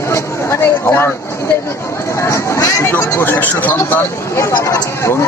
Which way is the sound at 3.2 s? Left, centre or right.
Left.